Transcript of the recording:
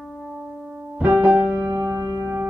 (no speech)